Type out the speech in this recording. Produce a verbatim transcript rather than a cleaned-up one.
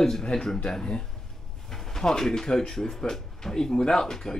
Loads of headroom down here. Partly the coach roof, but even without the coach.